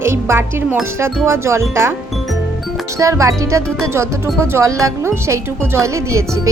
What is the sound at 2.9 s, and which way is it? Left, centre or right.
Speech, centre.